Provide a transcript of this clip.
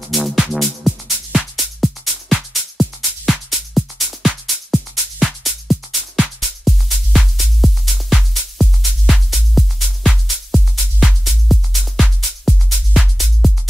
(no speech)